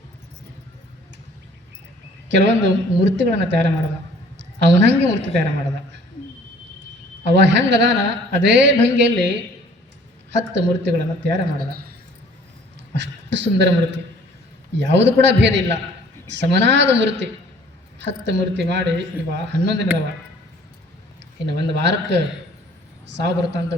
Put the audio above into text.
ಕೆಲವೊಂದು ಮೂರ್ತಿಗಳನ್ನು ತಯಾರು ಮಾಡ್ದ, ಅವನಂಗೆ ಮೂರ್ತಿ ತಯಾರು ಮಾಡ್ದ. ಅವ ಹೆಂಗದಾನ ಅದೇ ಭಂಗಿಯಲ್ಲಿ 10 ಮೂರ್ತಿಗಳನ್ನು ತಯಾರು ಮಾಡ್ದ. ಅಷ್ಟು ಸುಂದರ ಮೂರ್ತಿ, ಯಾವುದು ಕೂಡ ಭೇದ ಇಲ್ಲ, ಸಮನಾದ ಮೂರ್ತಿ. 10 ಮೂರ್ತಿ ಮಾಡಿ ಇವ 11ನೇದವ. ಇನ್ನು ಒಂದು ವಾರಕ್ಕೆ ಸಾವು ಬರ್ತಂತ.